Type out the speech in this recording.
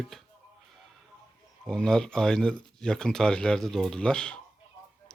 Onlar aynı yakın tarihlerde doğdular.